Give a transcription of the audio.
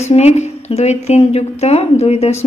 2.23 ଯୁକ୍ତ 2।